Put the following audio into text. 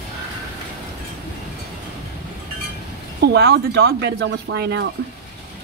Oh, wow, the dog bed is almost flying out.